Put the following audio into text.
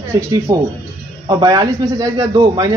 64। और 42 में से 40 गया 2, माइनस।